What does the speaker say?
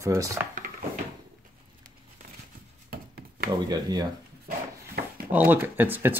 First, what we got here? Oh, look, it's